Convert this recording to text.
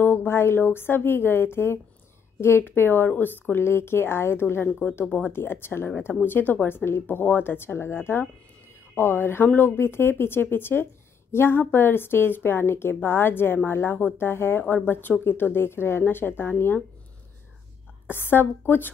लोग, भाई लोग सभी गए थे गेट पे और उसको लेके आए दुल्हन को, तो बहुत ही अच्छा लग रहा था। मुझे तो पर्सनली बहुत अच्छा लगा था और हम लोग भी थे पीछे पीछे। यहाँ पर स्टेज पे आने के बाद जयमाला होता है और बच्चों की तो देख रहे हैं ना शैतानियाँ, सब कुछ।